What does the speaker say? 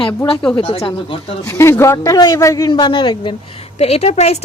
হ্যাঁ, বুড়া কেউ হতে চান না, ঘরটারও এভারগ্রিন বানায় রাখবেন। তো এটার প্রাইস।